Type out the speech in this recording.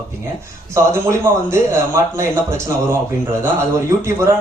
பார்ப்பீங்க. ஸோ அது மூலியமா வந்து மாட்டினா என்ன பிரச்சனை வரும் அப்படின்றது தான். அது ஒரு யூடியூபரா.